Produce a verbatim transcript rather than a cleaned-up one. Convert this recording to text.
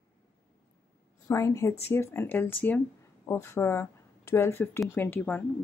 Find H C F and L C M of, uh, twelve, fifteen, twenty-one.